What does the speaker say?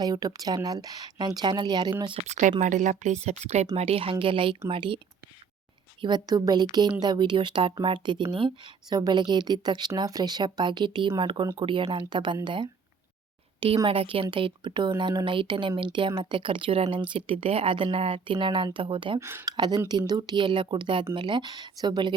YouTube channel. ನನ್ನ channel ಯಾರಿನ್ನೂ subscribe ಮಾಡಿಲ್ಲ, please subscribe ಮಾಡಿ, ಹಾಗೆ ಲೈಕ್ ಮಾಡಿ. ಇವತ್ತು ಬೆಳಿಗ್ಗೆಯಿಂದ ವಿಡಿಯೋ ಸ್ಟಾರ್ಟ್ ಮಾಡ್ತಿದ್ದೀನಿ. ಸೊ ಬೆಳಗ್ಗೆ ಎದ್ದಿದ ತಕ್ಷಣ ಫ್ರೆಶ್ ಅಪ್ ಆಗಿ ಟೀ ಮಾಡ್ಕೊಂಡು ಕುಡಿಯೋಣ ಅಂತ ಬಂದೆ. ಟೀ ಮಾಡೋಕ್ಕೆ ಅಂತ ಇಟ್ಬಿಟ್ಟು ನಾನು ನೈಟೇ ಮೆಂತ್ಯ ಮತ್ತು ಖರ್ಜೂರ ನೆನೆಸಿಟ್ಟಿದ್ದೆ, ಅದನ್ನು ತಿನ್ನೋಣ ಅಂತ ಹೋದೆ. ಅದನ್ನು ತಿಂದು ಟೀ ಎಲ್ಲ ಕುಡ್ದಾದ್ಮೇಲೆ ಸೊ ಬೆಳಗ್ಗೆ.